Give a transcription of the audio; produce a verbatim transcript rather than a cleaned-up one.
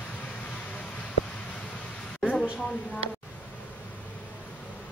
Muss aber schauen, die Name.